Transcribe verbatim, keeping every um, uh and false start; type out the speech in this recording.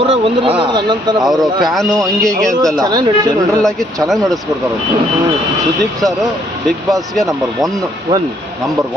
ಒಂದರಿಂದ ಹನ್ನೊಂದು ತನಕ ಅವರು ಫ್ಯಾನು ಹಂಗೆ ಹಿಂಗೆ ಅಂತಲ್ಲ, ಚೆನ್ನಾಗ್ ನಡ್ಸ್ಕೊಂಡು ಜನರಲ್ ಆಗಿ ಚೆನ್ನಾಗಿ ನಡೆಸ್ಕೊಡ್ತಾರೆ. Sudeep sir big ಬಾಸ್ಗೆ number one. One. Number.